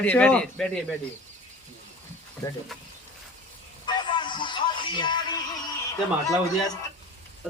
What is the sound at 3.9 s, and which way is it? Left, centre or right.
Music, centre.